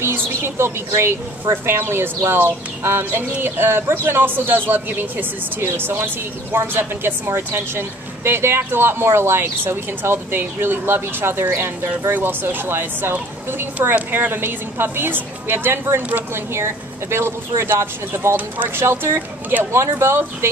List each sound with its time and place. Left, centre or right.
0.0 s a woman's voice: right